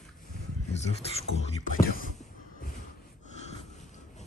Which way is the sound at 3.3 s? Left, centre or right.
Centre.